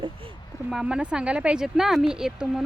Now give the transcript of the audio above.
तर मामांना सांगायला पाहिजेत ना आम्ही येतो म्हणून.